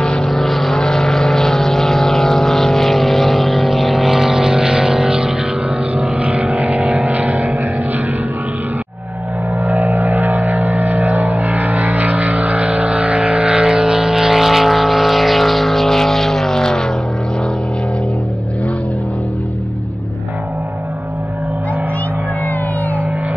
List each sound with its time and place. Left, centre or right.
0.0 s vehicle: centre
0.3 s vehicle: centre
5.9 s vehicle: right
9.7 s vehicle: right; by 16.8 s centre